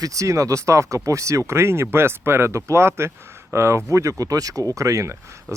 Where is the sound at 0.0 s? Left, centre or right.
Right.